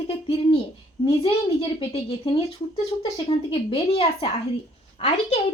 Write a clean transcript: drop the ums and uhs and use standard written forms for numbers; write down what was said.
থেকে তীর নিয়ে নিজেই নিজের পেটে গেঁথে নিয়ে ছুটতে ছুটতে সেখান থেকে বেরিয়ে আসে আহেরি। আহেরিকে এই।